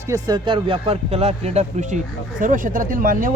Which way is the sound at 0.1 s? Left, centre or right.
Centre.